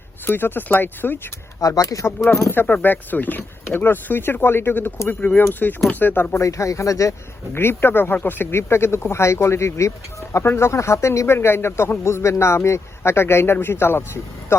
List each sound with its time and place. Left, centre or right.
0.3 s speech: left
1.6 s speech: left
2.5 s speech: left
6.3 s speech: left
7.5 s speech: left
11.3 s speech: left